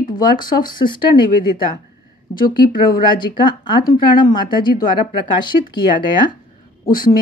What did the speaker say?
Works of sister Nivedita, जो कि प्रव्राजिका आत्मप्राणम माताजी द्वारा प्रकाशित किया गया, उसमें।